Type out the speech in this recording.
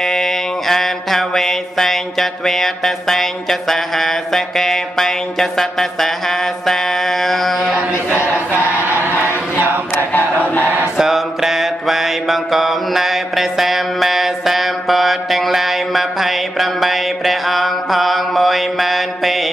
ងអដ្ឋវេសញ្ចទ្វេតសញ្ចសហសកេបញ្ចសតសហសា សូមក្រាបថ្វាយបង្គំនៅព្រះសម្មាសម្ពុទ្ធទាំងឡាយ28ព្រះអង្គផង12000។